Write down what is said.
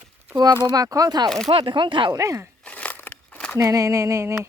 ผัวบ่มักของเฒ่า พ่อแต่ของเฒ่าเด้ฮะ แน่ๆๆๆ